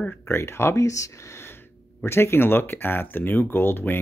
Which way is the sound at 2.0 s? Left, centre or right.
Left.